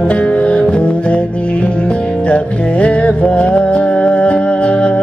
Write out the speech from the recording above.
胸に抱けば。